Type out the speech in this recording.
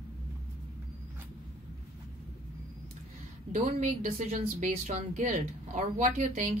Don't make decisions based on guilt or what you think